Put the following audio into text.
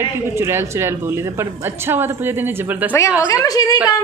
लड़की को चुड़ैल चुड़ैल बोली थे, पर अच्छा हुआ था पूजा दी ने जबरदस्त। भैया हो गया मशीनरी काम।